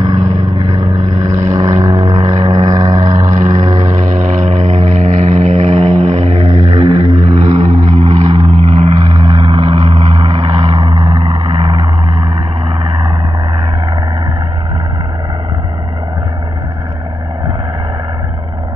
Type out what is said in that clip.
(no speech)